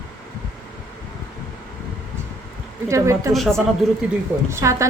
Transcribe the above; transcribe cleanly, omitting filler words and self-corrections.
এটা মাত্র 7 আনা দূরত্ব 2 পয়েন্ট। 7।